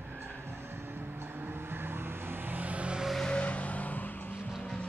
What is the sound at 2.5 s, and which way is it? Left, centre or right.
Vehicle, right.